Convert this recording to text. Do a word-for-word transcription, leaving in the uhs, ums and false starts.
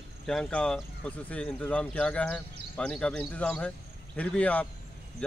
Tank का खुसूसी इंतज़ाम किया गया है, पानी का भी इंतज़ाम है। फिर भी आप।